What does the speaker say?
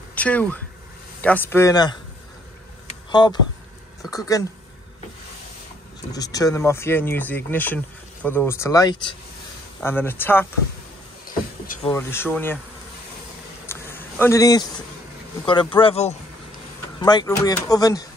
Two gas burner hob for cooking. So you just turn them off here and use the ignition for those to light. And then a tap, which I've already shown you. Underneath, we've got a Breville microwave oven.